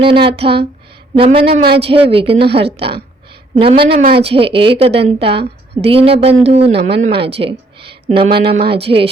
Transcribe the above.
गणनाथा, नमन माझे विघ्नहर्ता, नमन माझे एकदंता, दीनबंधू नमन माझे, नमन माझे.